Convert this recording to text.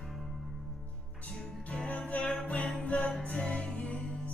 Together when the day is.